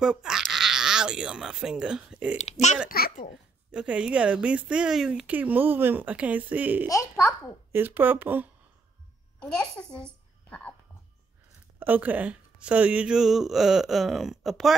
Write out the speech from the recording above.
Purple. Ow, you on my finger. That's purple. Okay, you gotta be still. You keep moving. I can't see it. It's purple. It's purple. And this is purple. Okay, so you drew a part.